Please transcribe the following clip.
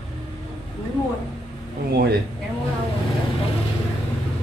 Mới mua. Mới mua gì? Em mua lâu rồi.